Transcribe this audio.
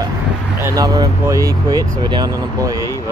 Another employee quit, so we're down an employee.